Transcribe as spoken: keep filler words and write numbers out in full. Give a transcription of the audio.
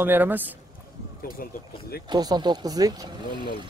Nomerimiz to'qson to'qqizlik to'qson to'qqizlik nol nol.